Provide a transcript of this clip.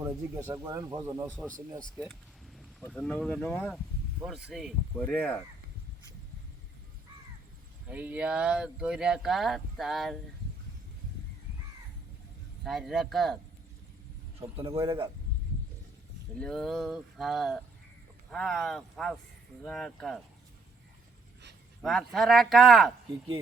জিজ্ঞাসা করেন ফজর নামাজ পড়ছেন আজকে? পড়ছেন না ফজর নামাজ? পড়ছি। করে। ইয়া 2 রাকাত আর 4 রাকাত। সপ্তাহে কয় রাকাত? হলো 5 রাকাত, 5 রাকাত। কি কি?